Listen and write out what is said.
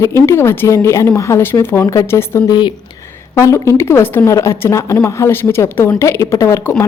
ఇంటికి వచ్చేయండి అని మహాలక్ష్మి ఫోన్ కట్ చేస్తుంది. వాళ్ళు ఇంటికి వస్తున్నారు అర్చన అని మహాలక్ష్మి చెప్తూ ఉంటే ఇప్పటి వరకు.